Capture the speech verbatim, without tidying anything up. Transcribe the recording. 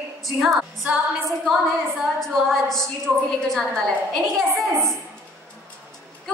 जी हाँ, सो आप में से कौन है ऐसा जो आज ये ट्रॉफी लेकर जाने वाला है? Any guesses?